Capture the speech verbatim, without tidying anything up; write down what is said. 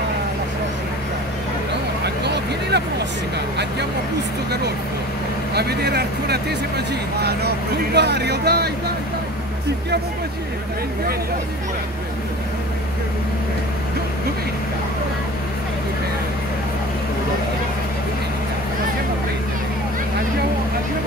No, no, vieni la prossima, andiamo a Busto Garolfo a vedere Arconatese Magenta. Ah, no, con Mario, dai, dai, dai, tifiamo Magenta, tifiamo Magenta. Do- domenica. Domenica, passiamo a prendere. Andiamo, andiamo.